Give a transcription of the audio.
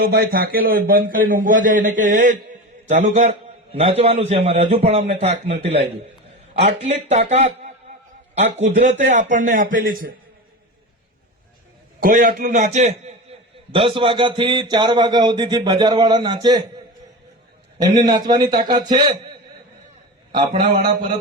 ભાઈ થાકેલો હોય, બંધ કરીને ઊંઘવા જાય ને કે એ ચાલુ કર, નાચવાનું છે અમારે, હજુ પણ અમને થાક નથી લાગી. આટલી જ તાકાત આ કુદરતે આપણને આપેલી છે. કોઈ આટલું નાચે? 10 વાગ્યાથી 4 વાગ્યા સુધીથી બજાર વાળા નાચે, એમની નાચવાની તાકાત છે? આપણા વાળા પરત.